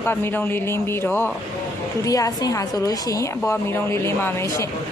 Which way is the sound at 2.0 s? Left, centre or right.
Left.